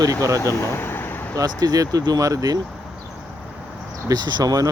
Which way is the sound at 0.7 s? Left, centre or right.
Left.